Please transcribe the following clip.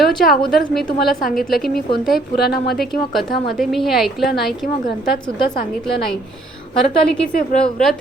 व्हिडिओच्या अगोदरच मी तुम्हाला सांगितलं की मी कोणत्याही पुराणामध्ये किंवा कथामध्ये मी हे ऐकलं नाही किंवा ग्रंथात सुद्धा सांगितलं नाही. हरतालिकेचे व्रत.